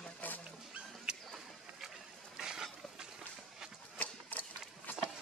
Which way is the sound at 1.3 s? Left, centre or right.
Centre.